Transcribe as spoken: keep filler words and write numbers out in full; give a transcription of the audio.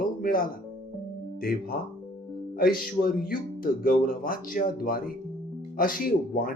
मिळाला, तेव्हा ऐश्वर्युक्त गौरवाच्या द्वारे अशी वाणी.